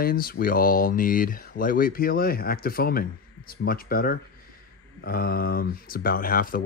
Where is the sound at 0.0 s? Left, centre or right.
Left.